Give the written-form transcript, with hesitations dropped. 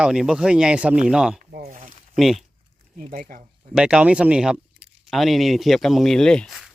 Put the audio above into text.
นี่บ่เคยใหญ่ส่ำนี้เนาะ บ่ครับ นี่ นี่ใบเก่า ใบเก่ามีส่ำนี้ครับ เอานี่นี่เทียบกันหม่องนี้เลย